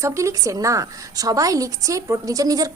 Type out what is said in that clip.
সব কি লিখছে? না, সবাই লিখছে নিজের নিজের।